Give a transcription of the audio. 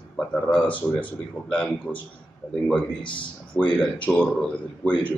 Espatarrada sobre azulejos blancos, la lengua gris afuera, el chorro desde el cuello.